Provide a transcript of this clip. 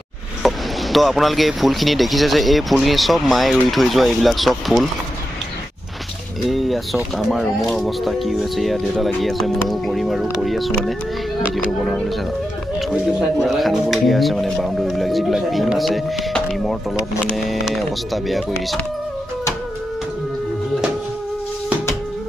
তো আপোনালোকে এই ফুলখিনি দেখিছে যে এই ফুলখিনি চব মায়ে ৰুই থৈ যোৱা এইবিলাক চব ফুল। এইয়া চাওক আমাৰ ৰুমৰ অৱস্থা কি হৈ আছে। এয়া দেউতা লাগি আছে, ময়ো কৰিম আৰু কৰি আছোঁ, মানে ভিডিঅ'টো বনাবলৈ ধৰিলোঁ। মানে পূৰা খান্দিবলগীয়া আছে, মানে বাউণ্ডেৰীবিলাক যিবিলাক ভীম আছে, ভীমৰ তলত মানে অৱস্থা বেয়া কৰি দিছে।